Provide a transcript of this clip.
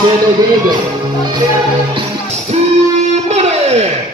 No good. 2 minutes.